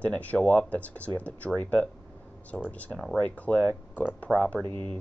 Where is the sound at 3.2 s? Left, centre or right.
Centre.